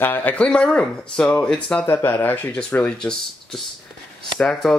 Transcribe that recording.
I cleaned my room, so it's not that bad. I actually just really just stacked all